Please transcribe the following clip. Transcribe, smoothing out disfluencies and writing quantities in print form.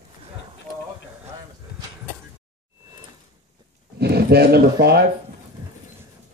Tab number 5.